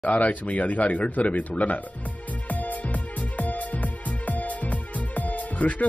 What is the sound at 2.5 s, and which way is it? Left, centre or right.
Music, left.